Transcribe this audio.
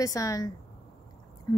On.